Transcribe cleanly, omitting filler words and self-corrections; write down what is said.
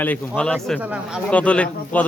আলাইকুম, ভালো আছেন? কত?